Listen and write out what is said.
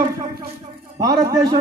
భారతదేశం.